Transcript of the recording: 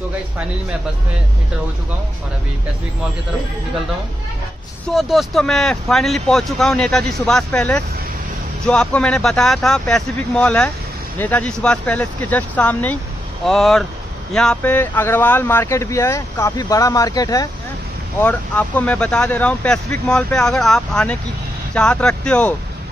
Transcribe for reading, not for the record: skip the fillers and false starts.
तो guys finally मैं बस में इंटर हो चुका हूँ और अभी पैसिफिक मॉल की तरफ निकल रहा हूँ। सो दोस्तों मैं फाइनली पहुँच चुका हूँ नेताजी सुभाष पैलेस, जो आपको मैंने बताया था पैसिफिक मॉल है नेताजी सुभाष पैलेस के जस्ट सामने ही। और यहाँ पे अग्रवाल मार्केट भी है, काफ़ी बड़ा मार्केट है। और आपको मैं बता दे रहा हूँ पैसिफिक मॉल पे अगर आप आने की चाहत रखते हो।